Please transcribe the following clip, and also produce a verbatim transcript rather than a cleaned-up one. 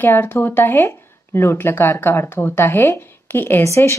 क्या अर्थ होता है? लोट लकार का अर्थ होता है कि ऐसे।